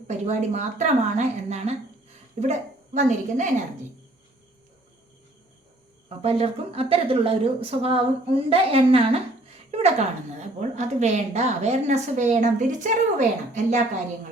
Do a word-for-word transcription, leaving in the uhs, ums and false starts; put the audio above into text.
പരിപാടി മാത്രമാണ് എന്നാണ് ഇവിടെ വന്നിരിക്കുന്ന എനർജി. പലർക്കും അത്തരത്തിലുള്ള ഒരു സ്വഭാവം ഉണ്ട് എന്നാണ് ഇവിടെ കാണുന്നത്. അപ്പോൾ അത് വേണ്ട, അവയർനെസ് വേണം, തിരിച്ചറിവ് വേണം എല്ലാ കാര്യങ്ങളും.